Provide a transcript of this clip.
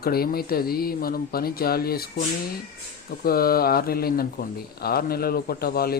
ఇక్కడ ఏమవుతుంది, మనం పని చాలు చేసుకొని ఒక 6 నెలలు అయిందనుకోండి, 6 నెలల లోపల వాళ్ళు.